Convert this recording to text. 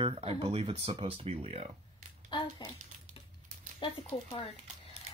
I believe it's supposed to be Leo. Okay. That's a cool card.